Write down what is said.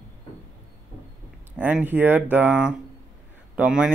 And here the domain.